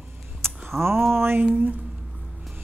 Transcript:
Hi.